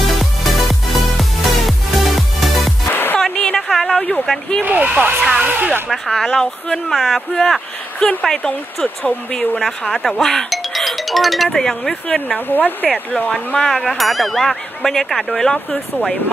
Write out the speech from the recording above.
ตอนนี้นะคะเราอยู่กันที่หมู่เกาะช้างเผือกนะคะ เราขึ้นมาเพื่อขึ้นไปตรงจุดชมวิวนะคะ แต่ว่า อ้อนน่าจะยังไม่ขึ้นนะ เพราะว่าแดดร้อนมากนะคะ แต่ว่าบรรยากาศโดยรอบคือสวย